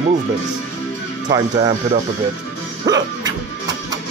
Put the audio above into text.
Movements. Time to amp it up a bit.